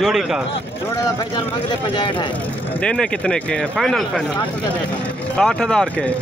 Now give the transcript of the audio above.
जोड़ी का? जोड़े का भाईजान मांगते 65 है। देने कितने के हैं? फाइनल फाइनल 60,000 के।